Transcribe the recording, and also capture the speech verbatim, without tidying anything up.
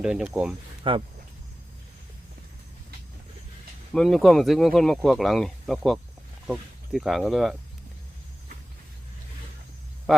เดินจงกรม ครับ มันมีความรู้สึกมีคนมาควักหลังนี่มาควักควักที่ขางก็เลยว่า